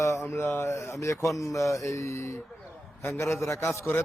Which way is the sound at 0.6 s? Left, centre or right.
Left.